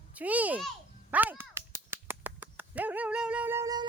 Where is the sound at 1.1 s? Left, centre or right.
Centre.